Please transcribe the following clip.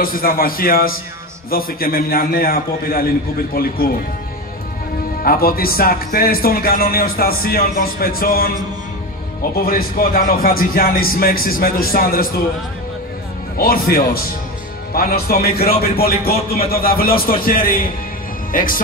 Της ναυμαχίας δόθηκε με μια νέα απόπειρα ελληνικού πυρπολικού. Από τις ακτές των κανονιοστασίων των Σπετσών, όπου βρισκόταν ο Χατζηγιάννης Μέξης με τους άντρες του, όρθιος, πάνω στο μικρό πυρπολικό του με το δαυλό στο χέρι,